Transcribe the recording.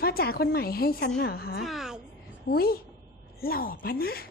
พ่อจ๋าคนใหม่ให้ฉันเหรอคะ ใช่ อุ้ยหล่อปะนะ